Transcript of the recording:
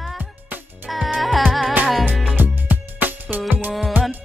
But one.